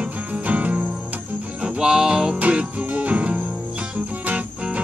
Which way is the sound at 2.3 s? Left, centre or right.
Right.